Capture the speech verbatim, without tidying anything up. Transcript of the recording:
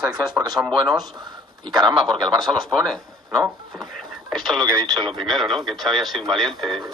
Selecciones porque son buenos y, caramba, porque el Barça los pone, ¿no? Esto es lo que he dicho en lo primero, ¿no? Que Xavi ha sido un valiente.